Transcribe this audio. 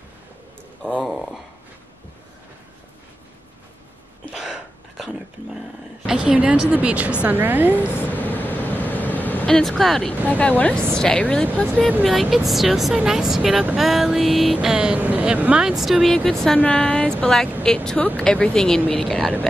Oh. I can't open my eyes. I came down to the beach for sunrise and it's cloudy. Like, I want to stay really positive and be like, it's still so nice to get up early and it might still be a good sunrise, but like, it took everything in me to get out of bed.